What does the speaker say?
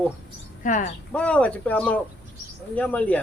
ค่ะ มาว่าจะไปเอามา ยามมาเลี้ยง